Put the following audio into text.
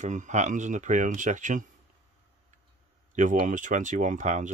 From Hattons in the pre-owned section. The other one was £21.